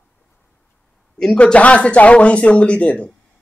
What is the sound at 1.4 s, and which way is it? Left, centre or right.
Speech, left.